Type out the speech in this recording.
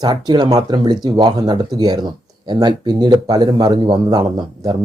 സാക്ഷികളെ മാത്രം വിളിച്ച് വിവാഹം നടത്തുകയായിരുന്നു. എന്നാൽ പിന്നീട് പലരും അറിഞ്ഞു വന്നതാണെന്നും.